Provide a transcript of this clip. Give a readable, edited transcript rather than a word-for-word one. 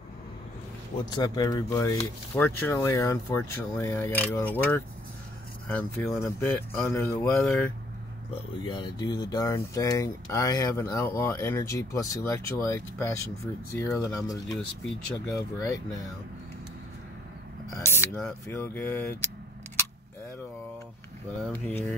What's up, everybody? Fortunately or unfortunately, I gotta go to work. I'm feeling a bit under the weather, but we gotta do the darn thing. I have an Outlaw Energy plus Electrolytes Passionfruit Zero that I'm gonna do a speed chug of right now. I do not feel good at all, but I'm here.